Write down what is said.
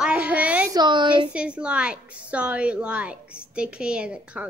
I heard this is like so sticky and it can't.